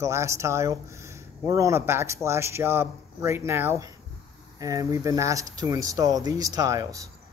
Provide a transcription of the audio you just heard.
Glasstile. We're on a backsplash job right now, and we've been asked to install these tiles.